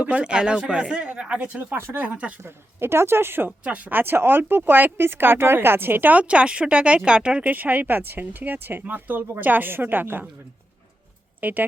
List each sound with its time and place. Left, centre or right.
0.0 s speech: right
1.5 s speech: right
2.0 s speech: right
2.4 s speech: right
6.2 s speech: right
7.4 s speech: right
11.3 s speech: right